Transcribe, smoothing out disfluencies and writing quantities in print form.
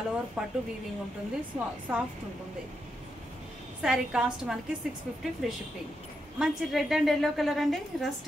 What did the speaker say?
All over పట్టు weaving ఉంటుంది, soft ఉంటుంది. శారీ కాస్ట్ మనకి 650 ఫ్రీ షిప్పింగ్. మంచి red and yellow colour అండి, రస్ట్.